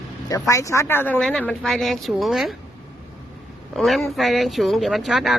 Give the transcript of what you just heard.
เดี๋ยวไฟช็อตเอาตรงนั้นน่ะมันไฟแรงสูงนะ ตรงนั้นมันไฟแรงสูงเดี๋ยวมันช็อตเอา